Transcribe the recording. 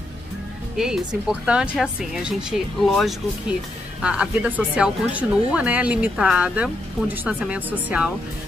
E é isso, o importante é assim, a gente, lógico que a vida social continua, né, limitada, com o distanciamento social.